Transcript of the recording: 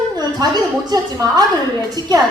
자기는 못 지었지만 아들을 위해 지켜야.